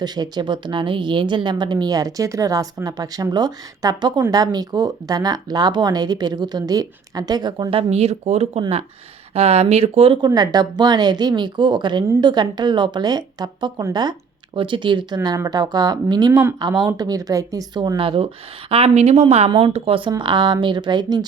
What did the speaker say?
Share చేయబోతున్నాను. ఈ Angel నెంబర్ని మీ అరచేతిలో రాసుకున్న పక్షంలో తప్పకుండా మీకు ధన లాభం అనేది పెరుగుతుంది. అంతేకాకుండా మీరు కోరుకున్న డబ్బు అనేది మీకు ఒక 2 గంటల లోపలే తప్పకుండా వచ్చి తీరుతుందనమాట. ఒక మినిమం అమౌంట్ మీరు ప్రయత్నిస్తూ ఉన్నారు. ఆ మినిమం అమౌంట్ కోసం మీరు ప్రయత్నించే.